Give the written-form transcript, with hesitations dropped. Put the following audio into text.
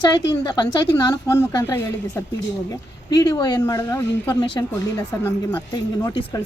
ಪಂಚಾಯತಿಗೆ ನಾನು ಫೋನ್ ಮುಖಾಂತರ ಹೇಳಿದ್ದೆ ಸರ್ PDOಗೆ. PDO ಏನು ಮಾಡಿದ್ರು, ಇನ್ಫಾರ್ಮೇಷನ್ ಕೊಡಲಿಲ್ಲ ಸರ್ ನಮಗೆ. ಮತ್ತೆ ಹಿಂಗೆ ನೋಟಿಸ್ ಕಳಿಸಿ.